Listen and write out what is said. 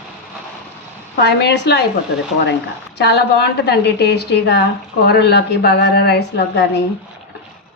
5 మినిట్స్లో అయిపోతుంది కూర. ఇంకా చాలా బాగుంటుందండి టేస్టీగా, కూరల్లోకి బగారా రైస్లోకి కానీ.